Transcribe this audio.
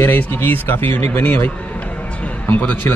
ये रही इसकी कीज़, काफ़ी यूनिक बनी है भाई, हमको तो अच्छी।